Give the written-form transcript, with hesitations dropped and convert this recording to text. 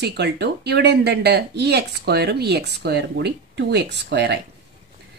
Equal to ഇവിടെ എന്തുണ്ട്? ഈ എക്സ് സ്ക്വയറും ഈ എക്സ് സ്ക്വയറും കൂടി to X square ആയി.